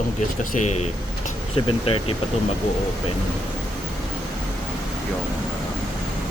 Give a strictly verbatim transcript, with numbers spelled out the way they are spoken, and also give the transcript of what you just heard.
Guys, kasi seven thirty pa to mag-o-open yung uh,